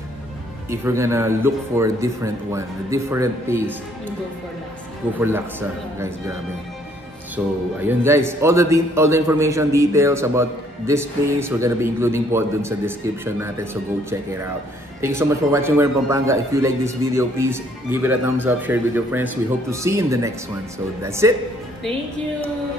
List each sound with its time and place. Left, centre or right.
0.7 s a man's voice: centre
5.2 s a man's voice: centre
7.4 s a man's voice: centre
15.0 s a man's voice: centre